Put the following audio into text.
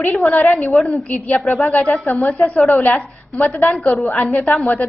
पुढील होणाऱ्या निवडणुकीत या प्रभागाच्या समस्या सोडवल्यास मतदान करू, अन्यथा मतदान.